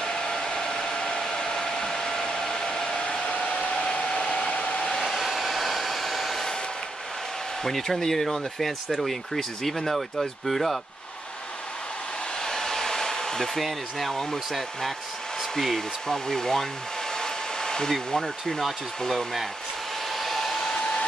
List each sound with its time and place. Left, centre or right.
0.0 s hair dryer: left
3.0 s hair dryer: left
3.4 s hair dryer: left
3.8 s hair dryer: left
4.9 s hair dryer: centre
7.9 s speech: centre
8.9 s hair dryer: centre
12.4 s hair dryer: centre
13.6 s hair dryer: centre
15.6 s speech: centre
17.1 s hair dryer: centre
17.8 s speech: centre
20.1 s hair dryer: centre